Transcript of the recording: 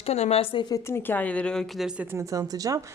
Çıkan Ömer Seyfettin Hikayeleri Öyküleri setini tanıtacağım.